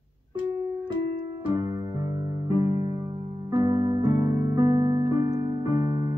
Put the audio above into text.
(no speech)